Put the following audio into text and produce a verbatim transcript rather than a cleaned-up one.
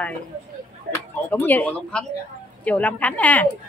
Cũng như chùa Long Khánh. Chùa Long Khánh ha.